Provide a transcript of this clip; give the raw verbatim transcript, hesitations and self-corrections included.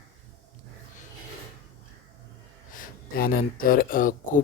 त्यानंतर खूप.